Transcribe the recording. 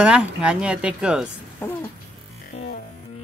Nah, nganye tackles.